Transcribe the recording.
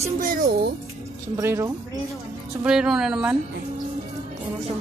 Sombrero. Sombrero? Sombrero na naman. Puro.